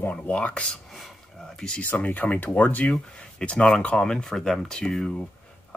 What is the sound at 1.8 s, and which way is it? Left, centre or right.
Speech, left.